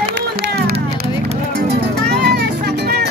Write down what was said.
Segunda. A ver esa.